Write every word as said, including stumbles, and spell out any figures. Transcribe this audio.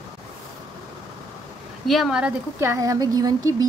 ये हमारा देखो क्या है, हमें गिवन की बी।